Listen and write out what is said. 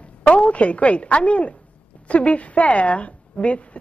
Oh, okay, great. I mean, to be fair, with